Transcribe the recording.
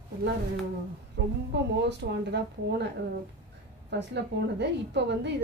எல்லாம் ரொம்ப மோஸ்ட் வாண்டடாக போன ஃபஸ்ட்டில் போனது. இப்போ வந்து இது.